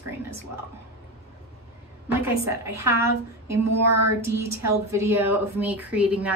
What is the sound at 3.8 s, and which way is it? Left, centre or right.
Child singing, right.